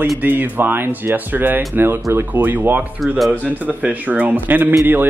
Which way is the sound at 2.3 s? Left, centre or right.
Right.